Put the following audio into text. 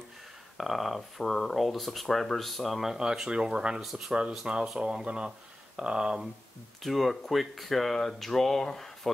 For all the subscribers. I'm actually over 100 subscribers now, so I'm gonna do a quick draw for